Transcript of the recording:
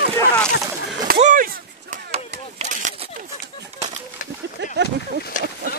Fui!